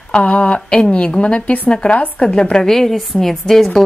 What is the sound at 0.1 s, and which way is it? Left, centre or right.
A woman's voice, left.